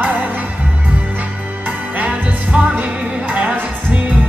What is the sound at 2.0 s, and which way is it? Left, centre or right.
Music, right.